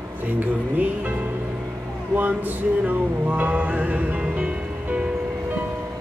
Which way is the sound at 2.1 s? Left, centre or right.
Right.